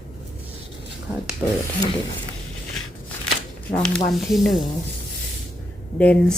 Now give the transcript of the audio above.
ค่อยเปิดให้ดู รางวัลที่ 1 เด่น